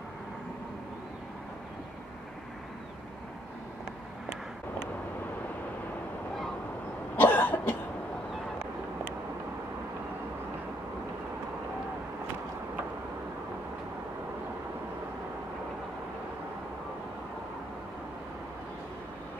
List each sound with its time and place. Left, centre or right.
7.2 s cough: left